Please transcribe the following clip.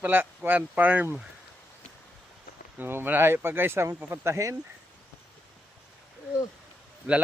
Pala, kuan farm. Oh, malayo pa guys ang papuntahin.